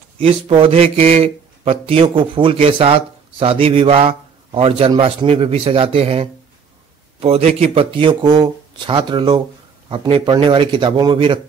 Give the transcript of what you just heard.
इस पौधे के पत्तियों को फूल के साथ शादी विवाह और जन्माष्टमी पे भी सजाते हैं। पौधे की पत्तियों को छात्र लोग अपने पढ़ने वाली किताबों में भी रखते।